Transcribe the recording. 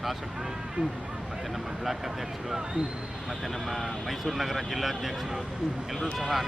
ಶಾಸಕರು ಮತ್ತು ನಮ್ಮ ಬ್ಲಾಕ್ ಅಧ್ಯಕ್ಷರು ಮತ್ತು ನಮ್ಮ ಮೈಸೂರು ನಗರ ಜಿಲ್ಲಾಧ್ಯಕ್ಷರು ಎಲ್ಲರೂ ಸಹ.